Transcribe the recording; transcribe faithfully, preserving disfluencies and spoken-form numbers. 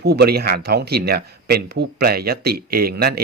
ผู้บริหารท้องถิ่นเนี่ยเป็นผู้แปรยติเองนั่นเอง